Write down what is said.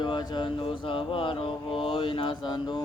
Vivajjantu, sabbarogo vinassatu,